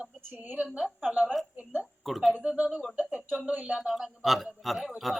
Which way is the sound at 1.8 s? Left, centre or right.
Centre.